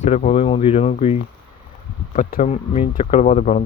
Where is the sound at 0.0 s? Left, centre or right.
Left.